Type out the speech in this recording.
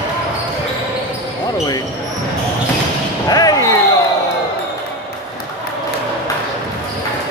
All the way. There you go.